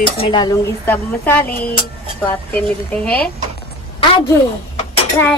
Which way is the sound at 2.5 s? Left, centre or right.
Centre.